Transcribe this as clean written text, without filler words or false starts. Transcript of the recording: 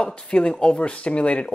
Feeling overstimulated.